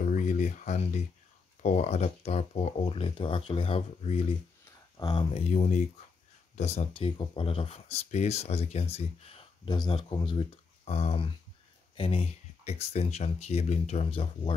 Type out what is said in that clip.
Really handy power adapter, power outlet to actually have. Really unique, does not take up a lot of space. As you can see, does not comes with any extension cable in terms of.